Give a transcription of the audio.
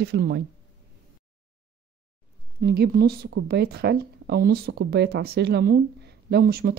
في المية. نجيب نص كوباية خل أو نص كوباية عصير ليمون لو مش.